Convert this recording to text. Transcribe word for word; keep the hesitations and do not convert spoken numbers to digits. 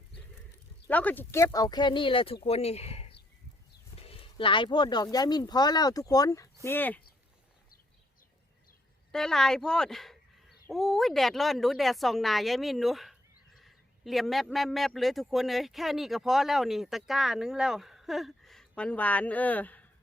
เราก็จะเก็บเอาแค่นี้แหละทุกคนนี่ หลายโพดดอกยายมินพอแล้วทุกคน นี่ ได้หลายโพด อุ้ยแดดร้อนดูแดดส่องหน้ายายมินดู เหลี่ยมแมบแมบแมบเลยทุกคนเลยแค่นี้ก็พอแล้วนี่ตะกร้านึงแล้ว หวานหวานๆเออ